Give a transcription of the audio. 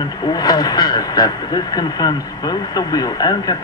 Also says that this confirms both the will and capacity.